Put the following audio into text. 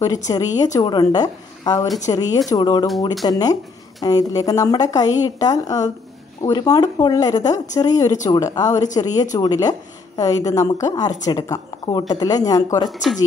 ഒരു ചെറിയ ചൂടുണ്ട്. ആ ഒരു ചെറിയ ചൂടോടുകൂടി തന്നെ ഇതിലേക്ക് നമ്മുടെ കൈ ഇട്ടാൽ ഒരുപാട് പൊള്ളരുത്, ചെറിയൊരു ചൂട്. ആ ഒരു ചെറിയ ചൂടിൽ ഇത് നമുക്ക് അരച്ചെടുക്കാം. കൂട്ടത്തിൽ ഞാൻ കുറച്ച്